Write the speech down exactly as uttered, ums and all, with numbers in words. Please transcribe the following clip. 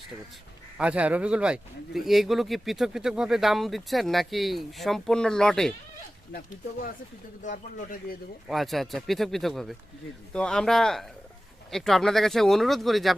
চেষ্টা করছি। আচ্ছা রফিকুল ভাই, তো এইগুলো কি পৃথক পৃথকভাবে দাম দিচ্ছেন নাকি সম্পূর্ণ লটে? না, পৃথকও আছে, পৃথক দেওয়ার পর লটে দিয়ে দেবো। ও আচ্ছা আচ্ছা, পৃথক পৃথকভাবে। জি জি। তো আমরা একটু আপনাদের কাছে অনুরোধ করি যে।